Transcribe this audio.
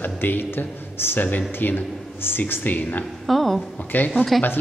A date 1716. Oh. Okay? Okay. But